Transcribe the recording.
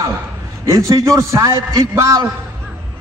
Insinyur Said Iqbal.